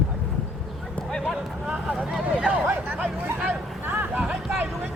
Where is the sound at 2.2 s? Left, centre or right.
Right.